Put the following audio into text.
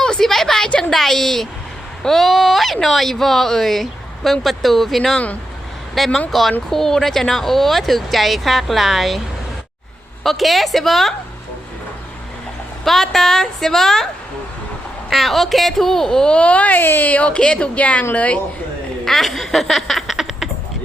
สิ bye bye จังใด โอ้ยนออีบอเอ่ยเบิ่งประตูพี่น้อง ได้มังกรคู่นะจ๊ะเนาะโอ้ยถึกใจคากหลาย โอเค C'est bon ปอเตอร์ C'est bon โอเค tout โอ้ย โอเคทุกอย่างเลยอ่ะ.